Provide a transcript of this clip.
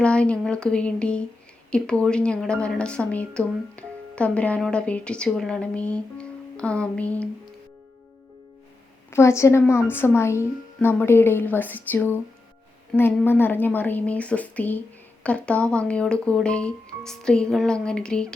ഞങ്ങൾക്ക് വേണ്ടി ഇപ്പോഴും ഞങ്ങളുടെ മരണസമയത്തും തമ്പുരാനോട് അപേക്ഷിച്ചു കൊള്ളണമേ. ആമീൻ. വചനം മാംസമായി നമ്മുടെ ഇടയിൽ വസിച്ചു. നന്മ നിറഞ്ഞ മറിയമേ സ്വസ്തി, കർത്താവ് അങ്ങയോട് കൂടെ, സ്ത്രീകൾ അങ്ങ്.